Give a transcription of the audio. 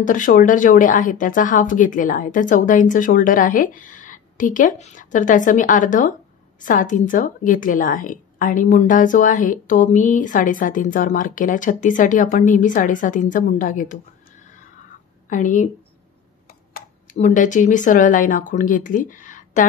नंतर शोल्डर जेवढे आहेत त्याचा हाफ घेतलेला आहे, तर 14 इंच शोल्डर आहे, ठीक आहे. तर त्याचं मी अर्ध 7 इंच घेतलेला आहे आणि मुंढा जो आहे तो मी 7.5 इंचावर मार्क केला आहे. 36साठी आपण नेहमी 7.5 इंच मुंढा घेतो आणि मुंड्याची मी सरळ लाईन आखून घेतली.